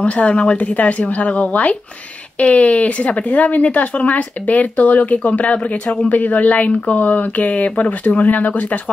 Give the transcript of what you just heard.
Vamos a dar una vueltecita a ver si vemos algo guay. Si os apetece también de todas formas ver todo lo que he comprado, porque he hecho algún pedido online con que, bueno, pues estuvimos mirando cositas.